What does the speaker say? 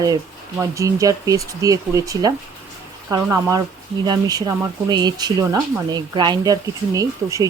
তোমার ginger paste দিয়ে করেছিলাম, কারণ আমার নিরামিষের আমার কোনো এ ছিল না, মানে গ্রাইন্ডার কিছু নেই, তো সেই।